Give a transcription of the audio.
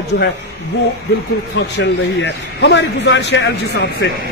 जो है वो बिल्कुल खाक चल रही है। हमारी गुजारिश है एलजी साहब से।